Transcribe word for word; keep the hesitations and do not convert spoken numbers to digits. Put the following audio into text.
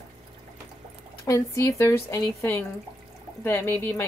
and see if there's anything that maybe might